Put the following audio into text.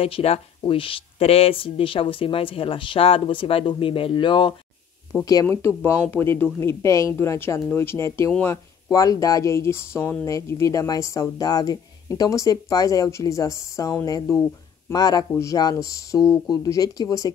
Tirar o estresse, deixar você mais relaxado, você vai dormir melhor, porque é muito bom poder dormir bem durante a noite, né? Ter uma qualidade aí de sono, né? De vida mais saudável. Então você faz aí a utilização, né, do maracujá no suco, do jeito que você